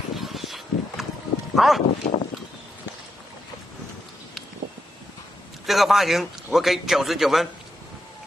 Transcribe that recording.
好，这个发型我给99分。